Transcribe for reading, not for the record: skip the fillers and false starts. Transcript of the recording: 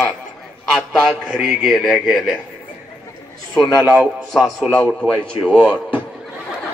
आता घरी गेल्या गेल्या सुनाला सासूला उठवायची ओट.